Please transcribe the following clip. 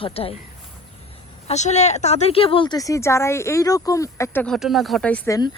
ঘটায়। আসলে তাদেরকে বলতেছি যারা এইরকম একটা ঘটনা ঘটাইছেন।